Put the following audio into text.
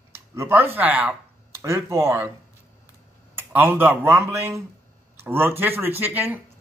The first shout out is for On the Rumbling Rotisserie Chicken.